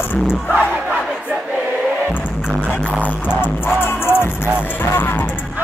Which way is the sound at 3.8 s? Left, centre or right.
Left.